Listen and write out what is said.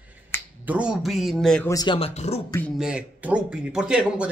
Drubin, come si chiama? Trupin, il portiere comunque.